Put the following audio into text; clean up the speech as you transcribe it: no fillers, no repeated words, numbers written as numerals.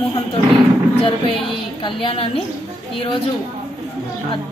సమూహంతో జరిపే ఈ కళ్యాణాన్ని ఈరోజు.